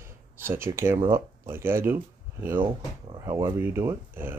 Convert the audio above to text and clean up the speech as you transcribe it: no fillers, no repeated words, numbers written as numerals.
Set your camera up like I do, you know, or however you do it.